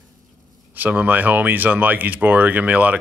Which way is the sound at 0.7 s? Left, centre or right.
Right.